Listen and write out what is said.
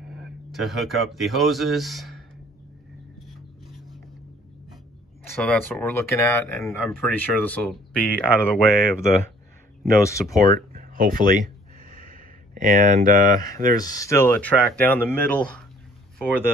To hook up the hoses. So that's what we're looking at, and I'm pretty sure this will be out of the way of the nose support, hopefully. And there's still a track down the middle for the